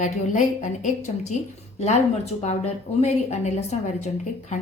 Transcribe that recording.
ગાંઠિયો લઈ અને 1 ચમચી લાલ મરચું પાવડર ઉમેરી અને લસણવાળી ચટણી ખાંડ.